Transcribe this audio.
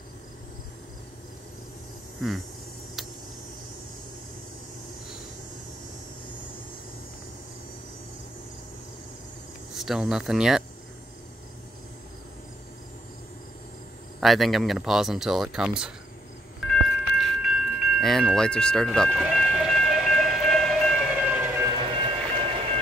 Still nothing yet. I think I'm going to pause until it comes. And the lights are started up.